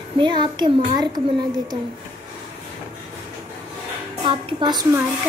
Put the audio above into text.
मैं आपके मार्क बना देता हूँ। आपके पास मार्कर।